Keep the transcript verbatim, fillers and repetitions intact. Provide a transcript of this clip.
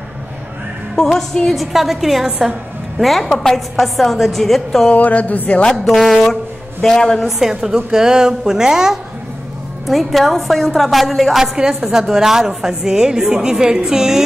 O rostinho de cada criança, né? Com a participação da diretora, do zelador, dela no centro do campo, né? Então foi um trabalho legal. As crianças adoraram fazer, eles se divertiram.